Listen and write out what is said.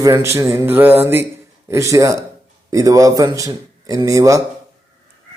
Pension, Indira Gandhi ദേശീയ വിധവാ pension എന്നിവ.